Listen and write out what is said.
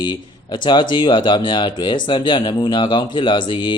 အခြားကျေးရွာသားများအတွက် စံပြနမူနာကောင်းဖြစ်လာစေရေး။